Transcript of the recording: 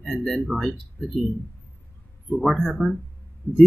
and then write again. So what happened? This